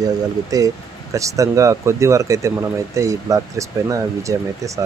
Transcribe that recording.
చేయగలిగితే ఖచ్చితంగా కొద్ది వరకు అయితే మనమైతే ఈ బ్లాక్ త్రిప్స్ పైన విజయం అయితే.